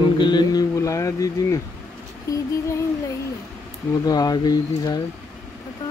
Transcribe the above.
उनके लिए नहीं बुलाया दीदी ने? दीदी नहीं लई है। वो तो आ गई थी शायद। पता।